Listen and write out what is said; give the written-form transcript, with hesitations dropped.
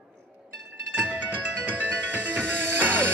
(no speech)